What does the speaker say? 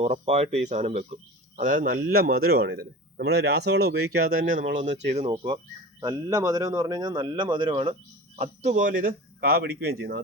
ഉറപ്പായിട്ടും ഈ സാധനം വെക്കും. അതായത് നല്ല മധുരമാണ് ഇതിന്. നമ്മൾ രാസവളം ഉപയോഗിക്കാതെ തന്നെ നമ്മളൊന്ന് ചെയ്ത് നോക്കുക. നല്ല മധുരം എന്ന് പറഞ്ഞു കഴിഞ്ഞാൽ നല്ല മധുരമാണ്. അതുപോലെ ഇത് കാ പിടിക്കുകയും ചെയ്യുന്നു.